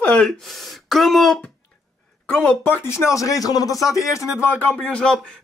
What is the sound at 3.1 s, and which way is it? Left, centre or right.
Speech, left.